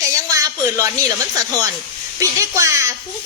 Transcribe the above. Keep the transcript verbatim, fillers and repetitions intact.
แต่ยังว่าเปิดหลอดนี่แล้วมันสะท้อน ปิดดีกว่าพรุ่ง